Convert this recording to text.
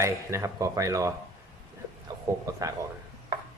นะครับก่อไฟรอ เอาโคกเอาสากออกนะ